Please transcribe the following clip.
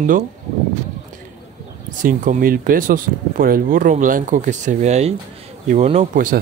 5,000 pesos por el burro blanco que se ve ahí. Y bueno, pues.